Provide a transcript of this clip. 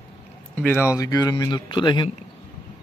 Bu yerdan hozir ko'rinmay turibdi, lekin.